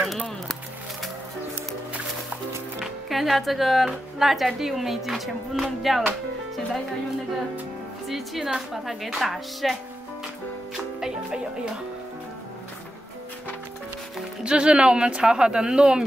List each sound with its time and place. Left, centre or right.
2.8 s speech: centre
8.1 s speech: centre
11.0 s music: centre
14.4 s speech: centre